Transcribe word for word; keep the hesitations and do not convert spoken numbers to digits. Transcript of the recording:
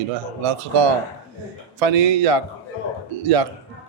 ด้วย แล้วก็ ไฟต์นี้อยาก อยาก